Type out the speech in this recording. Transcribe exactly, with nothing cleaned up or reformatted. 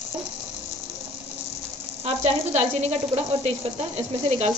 आप चाहें तो दालचीनी का टुकड़ा और तेज़पत्ता इसमें से निकाल।